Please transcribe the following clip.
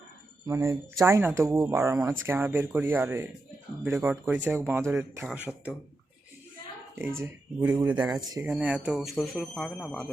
মানে চাই না, তবুও বারবার মনে হচ্ছে ক্যামেরা বের করি আর রেকর্ড করি, যাই হোক বাঁদরের থাকা সত্ত্বেও। এই যে ঘুরে ঘুরে দেখাচ্ছি, এখানে এত সরু সরু ফাঁক না বাঁদর।